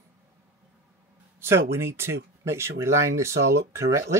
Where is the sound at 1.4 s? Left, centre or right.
Right.